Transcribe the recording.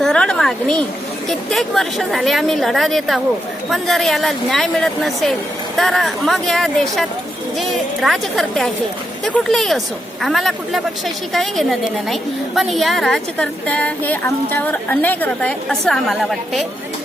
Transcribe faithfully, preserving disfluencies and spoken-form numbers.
सरळ मागणी, कित्येक वर्ष झाले आम्ही लढा देत आहोत, पण जर याला न्याय मिळत नसेल तर मग या देशात जे राजकर्ते आहे ते कुठलेही असो, आम्हाला कुठल्या पक्षाशी काही घेणं देणं नाही, पण या राजकर्त्या हे आमच्यावर अन्याय करत आहे असं आम्हाला वाटते.